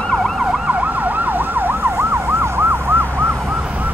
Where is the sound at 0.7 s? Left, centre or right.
Right.